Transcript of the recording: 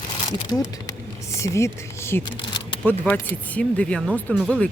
І тут Світ Хіт по 27,90, ну, велика.